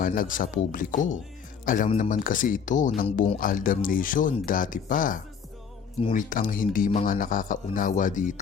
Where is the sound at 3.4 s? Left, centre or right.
Left.